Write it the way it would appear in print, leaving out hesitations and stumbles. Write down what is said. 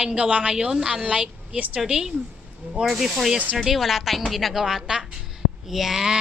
Tayong gawa ngayon, unlike yesterday or before yesterday, wala tayong ginagawa ata. Yan.